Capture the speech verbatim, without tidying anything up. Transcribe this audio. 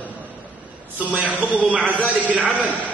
ثم يعقبه مع ذلك العمل.